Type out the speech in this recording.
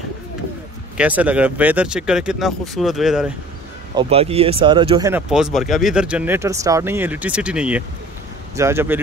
कैसे लग रहा है वेदर चेक करें, कितना खूबसूरत वेदर है। और बाकी ये सारा जो है ना पोस्ट भर के, अभी इधर जनरेटर स्टार्ट नहीं है, इलेक्ट्रिसिटी नहीं है। जहाँ जब।